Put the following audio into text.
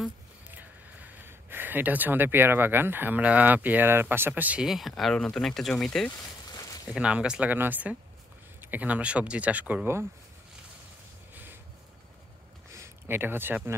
এটা হচ্ছে আমাদের পেয়ারা বাগান। আমরা পেয়ারার পাশাপাশি আরও নতুন একটা জমিতে এখানে আম গাছ লাগানো আছে, এখানে আমরা সবজি চাষ করব। এটা হচ্ছে আপনার।